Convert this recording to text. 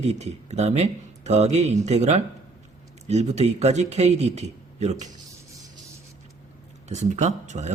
dt, 그 다음에 더하기 integral 1부터 2까지 k dt 이렇게 됐습니까? 좋아요.